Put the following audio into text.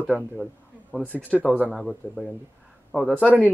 ಅಂತ ಹೇಳಿ. ಒಂದು 60,000 ಆಗುತ್ತೆ ಬೈ ಅಂದು. ಹೌದಾ ಸರಿ, ನೀನು.